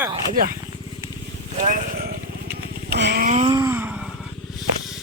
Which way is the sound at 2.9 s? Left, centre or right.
Right.